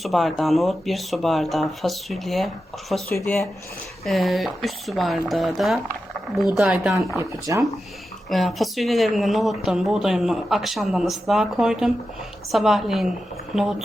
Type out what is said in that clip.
Su bardağı nohut, 1 su bardağı fasulye, kuru fasulye, 3 su bardağı da buğdaydan yapacağım. Fasulyelerimle nohutlarımı, buğdayımı akşamdan ıslığa koydum. Sabahleyin nohut.